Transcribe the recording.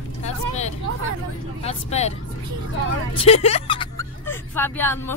Kacper. Kacper. Fabian.